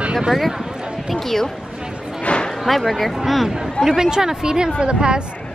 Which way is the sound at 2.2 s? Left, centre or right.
Left.